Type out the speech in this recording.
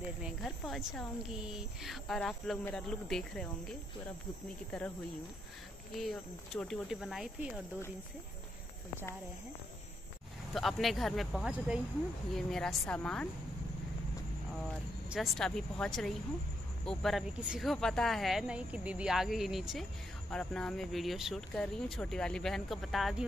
देर में घर पहुंच जाऊंगी। और आप लोग मेरा लुक देख रहे होंगे, पूरा भूतनी की तरह हुई हूँ क्योंकि चोटी वोटी बनाई थी और 2 दिन से तो जा रहे हैं। तो अपने घर में पहुंच गई हूँ। ये मेरा सामान और जस्ट अभी पहुंच रही हूँ। ऊपर अभी किसी को पता है नहीं कि दीदी आ गई नीचे। और अपना मैं वीडियो शूट कर रही हूँ। छोटी वाली बहन को बता दी।